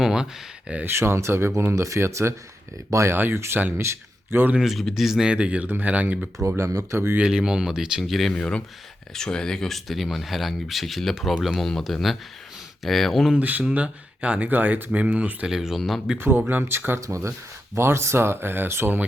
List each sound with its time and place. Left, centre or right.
0.0 s a sound: centre
0.9 s a man's voice: right
4.5 s speech: centre
5.3 s speech: centre
6.6 s speech: right
7.2 s speech: centre
8.3 s speech: centre
13.3 s speech: right
15.4 s speech: centre
16.1 s speech: right
17.0 s speech: right
17.7 s speech: right